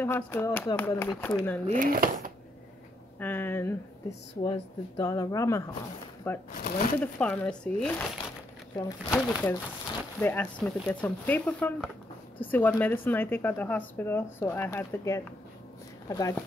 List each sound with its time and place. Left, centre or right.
0.0 s speech: centre
1.7 s speech: right
3.2 s speech: centre
6.5 s speech: left
7.0 s speech: centre